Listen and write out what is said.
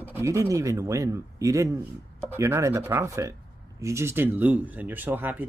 You didn't even win. You didn't, you're not in the profit. You just didn't lose, and you're so happy.